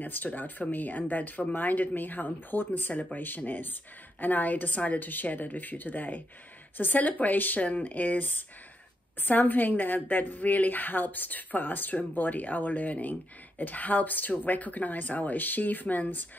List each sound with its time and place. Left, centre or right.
0.0 s speech: left